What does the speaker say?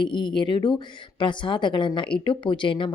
ಈ ಎರಡು ಪ್ರಸಾದಗಳನ್ನು ಇಟ್ಟು ಪೂಜೆಯನ್ನು.